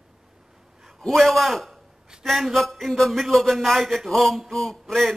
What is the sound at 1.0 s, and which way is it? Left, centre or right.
Speech, centre.